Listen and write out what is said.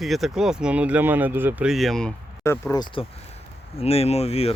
Це класно, ну для мене дуже приємно. Це просто неймовірно.